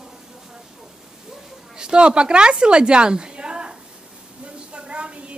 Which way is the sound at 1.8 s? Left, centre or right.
Right.